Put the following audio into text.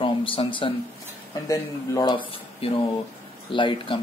From Sunsun, and then a lot of, you know, light companies.